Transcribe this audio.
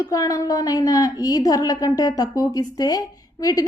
దుకాణంలోనైనా ఈ ధరల కంటే తక్కువకిస్తే వీటిని.